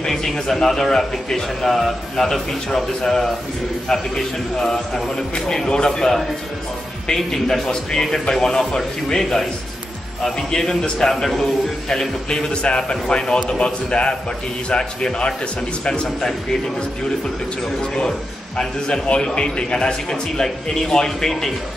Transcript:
Painting is another application, another feature of this application. I'm going to quickly load up a painting that was created by one of our QA guys. We gave him this tablet to tell him to play with this app and find all the bugs in the app, but he is actually an artist and he spent some time creating this beautiful picture of this bird. And this is an oil painting, and as you can see, like any oil painting,